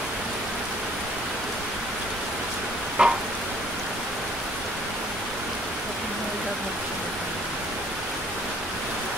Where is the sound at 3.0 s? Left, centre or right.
Centre.